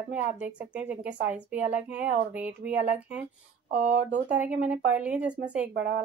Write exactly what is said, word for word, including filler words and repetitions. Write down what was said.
में आप देख सकते हैं जिनके साइज़ भी अलग हैं और रेट भी अलग हैं। और दो तरह के मैंने पर्ल लिए जिसमें से एक बड़ा वाला।